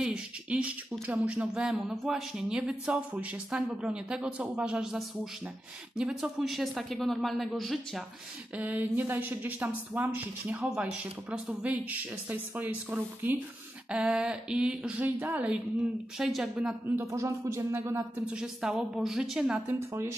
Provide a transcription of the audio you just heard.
Iść ku czemuś nowemu. No właśnie, nie wycofuj się, stań w obronie tego, co uważasz za słuszne. Nie wycofuj się z takiego normalnego życia. Nie daj się gdzieś tam stłamsić, nie chowaj się, po prostu wyjdź z tej swojej skorupki i żyj dalej. Przejdź jakby do porządku dziennego nad tym, co się stało, bo życie na tym twoje